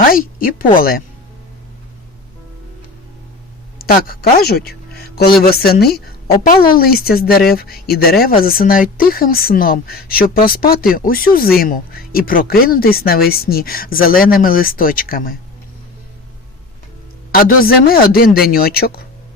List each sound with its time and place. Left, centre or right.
0.1 s a sound: left
0.8 s speech: left
3.8 s speech: left
17.3 s speech: left